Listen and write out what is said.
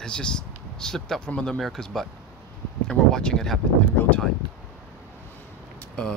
Has just slipped up from under America's butt, and we're watching it happen in real time.